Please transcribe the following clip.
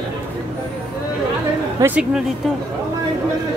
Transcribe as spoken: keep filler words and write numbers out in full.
May signal dito.